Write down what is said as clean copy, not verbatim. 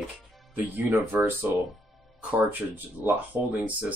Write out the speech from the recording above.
The universal cartridge holding system.